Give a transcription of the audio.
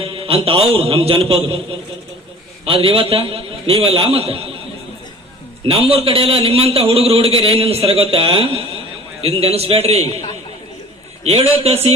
ಅಂತ ಅವ್ರು ನಮ್ ಜನಪದರು. ಆದ್ರೆ ಇವತ್ತ ನೀವಲ್ಲ. ಮತ್ತೆ ನಮ್ಮೂರ್ ಕಡೆ ಎಲ್ಲ ನಿಮ್ಮಂತ ಹುಡುಗರು ಹುಡುಗಿಯರು ಏನ್ ಅನ್ಸ್ತಾರೆ ಗೊತ್ತಾ? ಇದನ್ನ ನೆನಸ್ಬೇಡ್ರಿ. ಏಳು ತಸಿ.